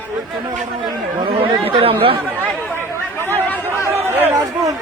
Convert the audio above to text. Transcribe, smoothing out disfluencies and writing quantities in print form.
গণভবনের ভিতরে আমরা।